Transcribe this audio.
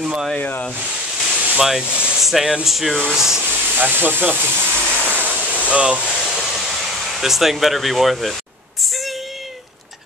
My sand shoes. I don't know. Oh, this thing better be worth it.